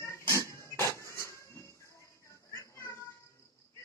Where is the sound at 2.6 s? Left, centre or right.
Left.